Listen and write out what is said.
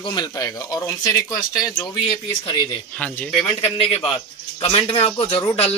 को मिल पाएगा। और उनसे रिक्वेस्ट है जो भी ये पीस खरीदे, हाँ जी, पेमेंट करने के बाद कमेंट में आपको जरूर डालना।